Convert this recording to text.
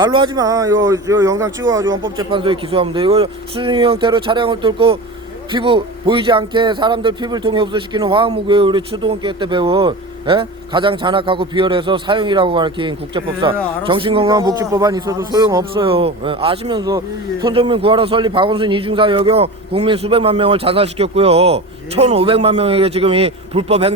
말로 하지 마. 이거 영상 찍어가지고 헌법재판소에 기소하면 돼. 이거 수준 형태로 차량을 뚫고 피부 보이지 않게 사람들 피부를 통해 흡수시키는 화학무기에 우리 초등학교 때 배운, 예? 가장 잔악하고 비열해서 사형이라고 가르친 국제법상 예, 알았습니다. 정신건강복지법안 있어도 소용없어요. 예, 아시면서 손정민 구하라 설립 박원순 이중사 역영 국민 수백만 명을 자살시켰고요. 1,500만 명에게 지금 이 불법